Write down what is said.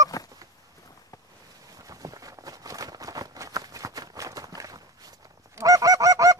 (no speech)